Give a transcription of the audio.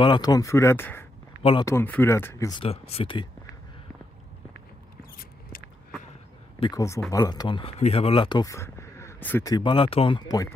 Balatonfüred. Balatonfüred is the city. Because of Balaton. We have a lot of city. Balaton, point.